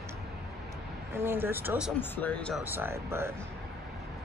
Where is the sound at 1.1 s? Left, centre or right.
Centre.